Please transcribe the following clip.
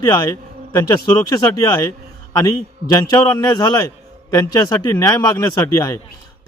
आहे, त्यांच्या सुरक्षेसाठी आहे आणि ज्यांच्यावर अन्याय झाला आहे त्यांच्यासाठी न्याय मागण्यासाठी आहे.